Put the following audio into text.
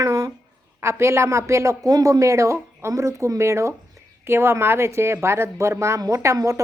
આ પહેલાંમાં પહેલો કુંભ મેળો, અમૃત કુંભ મેળો કહેવામાં આવે છે. ભારતભરમાં મોટામાં મોટો.